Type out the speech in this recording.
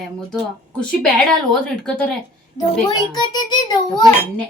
ಮುದ್ದು ಖುಷಿ ಬೇಡ, ಅಲ್ಲಿ ಹೋದ್ರೆ ಇಟ್ಕೋತಾರೆ. ಎಣ್ಣೆ.